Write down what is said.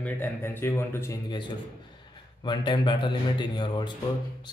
And when you want to change guys your one time data limit in your hotspot.